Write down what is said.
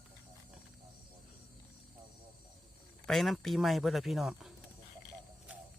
ไปนำปีใหม่เบิดละพี่น้อง